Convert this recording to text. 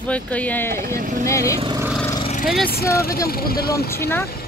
Voi că e întuneric. Haideți să vedem unde luăm cina.